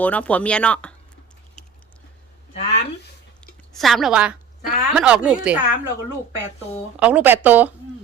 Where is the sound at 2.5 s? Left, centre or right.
Left.